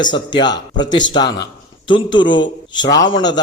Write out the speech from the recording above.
ಸತ್ಯ ಪ್ರತಿಷ್ಠಾನ ತುಂತುರು ಶ್ರಾವಣದ.